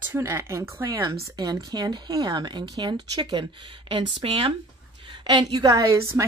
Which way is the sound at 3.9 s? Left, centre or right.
Right.